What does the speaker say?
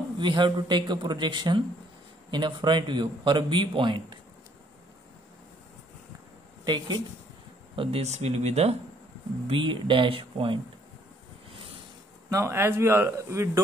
We have to take a projection in a front view for a B point. Take it. So this will be the B dash point. Now as we don't